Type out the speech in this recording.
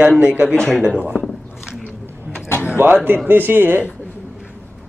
नहीं का भी खंडन हुआ। बात इतनी सी है।